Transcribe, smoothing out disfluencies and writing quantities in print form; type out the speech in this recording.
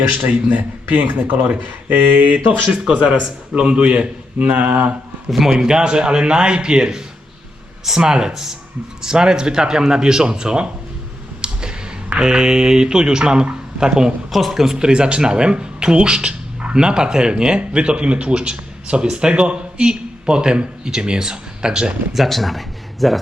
Jeszcze inne piękne kolory. To wszystko zaraz ląduje w moim garze, ale najpierw smalec. Smalec wytapiam na bieżąco. Tu już mam taką kostkę, z której zaczynałem. Tłuszcz na patelnię. Wytopimy tłuszcz sobie z tego i potem idzie mięso. Także zaczynamy. Zaraz.